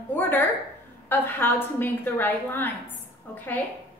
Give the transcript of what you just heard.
Order of how to make the right lines, okay?